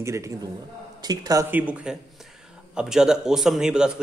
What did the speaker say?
की रेटिंग दूंगा। ठीक ठाक ही बुक है, अब ज़्यादा औसम नहीं बता सकते।